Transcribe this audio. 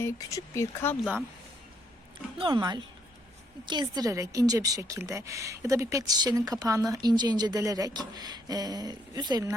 Küçük bir kabla normal gezdirerek ince bir şekilde ya da bir pet şişenin kapağını ince ince delerek üzerinden.